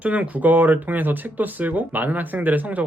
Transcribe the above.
수능 국어를 통해서 책도 쓰고 많은 학생들의 성적